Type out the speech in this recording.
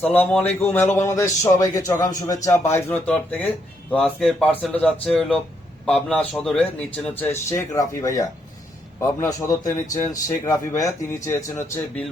আসসালামু আলাইকুম, হ্যালো বাংলাদেশ, সবাইকে চকাম শুভেচ্ছা বাইক জোনের তরফ থেকে। তো আজকে পার্সেলটা যাচ্ছে হলো পাবনা সদরে, নিচ্ছেন হচ্ছে শেখ রাফি ভাইয়া। পাবনা সদর থেকে নিচ্ছেন শেখ রাফি ভাইয়া। তিনি চেয়েছেন হচ্ছে বিল।